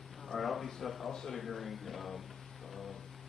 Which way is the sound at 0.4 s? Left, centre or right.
Centre.